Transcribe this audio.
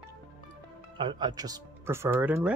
I just prefer it in red.